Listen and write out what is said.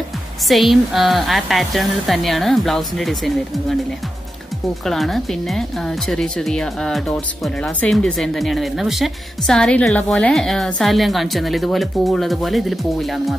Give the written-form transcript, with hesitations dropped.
Same ആ പാറ്റേണിൽ തന്നെയാണ് ബ്ലൗസിന്റെ ഡിസൈൻ വരുന്നത്. കണ്ടില്ലേ, പൂക്കളാണ്, പിന്നെ ചെറിയ ചെറിയ ഡോട്ട്സ് പോലെയുള്ള സെയിം ഡിസൈൻ തന്നെയാണ് വരുന്നത്. പക്ഷെ സാരിയിലുള്ള പോലെ, സാരിയിൽ ഞാൻ കാണിച്ചു തന്നില്ല, ഇതുപോലെ പൂവുള്ളത് പോലെ ഇതിൽ പൂവില്ല എന്ന് മാത്രം.